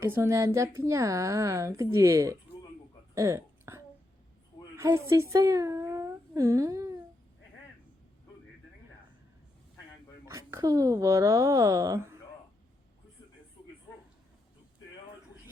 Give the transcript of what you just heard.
이렇게 손에 안 잡히냐, 그지? 응. 할 수 있어요. 응. 아쿠, 멀어.